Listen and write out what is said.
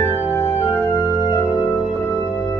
(no speech)